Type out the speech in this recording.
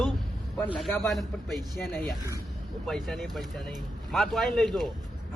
પણ લગાવવાના પણ પૈસા નહીં આપી. પૈસા નહીં, પૈસા નહીં, માં તો આઈને લઈ જો.